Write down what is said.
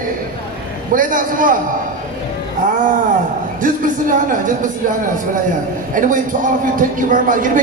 Boleh tak semua? Ah, just bersederhana, just bersederhana sebenarnya. Anyway, to all of you, thank you very much.